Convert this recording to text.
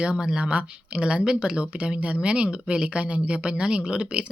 ஜெபம் பண்ணலாமா? எங்கள் அன்பின் பரலோக பிதாவே, இந்த அருமையான எங்கள் வேலைக்காய் நன்றி அப்பா. என்னால் எங்களோடு பேசின.